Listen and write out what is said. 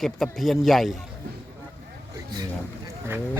ก็บตะเพียนใหญ่ นี่ครับเอ